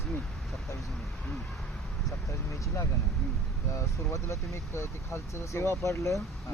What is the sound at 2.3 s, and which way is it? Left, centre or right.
Speech, left.